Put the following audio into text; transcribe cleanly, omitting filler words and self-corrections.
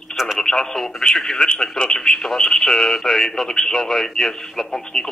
Specjalnego czasu. Wysiłek fizyczny, który oczywiście towarzyszy tej drodze krzyżowej, jest dla pątników.